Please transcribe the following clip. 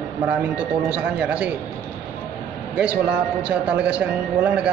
Maraming tutulong sa kanya kasi guys, wala po siya talaga siyang walang nag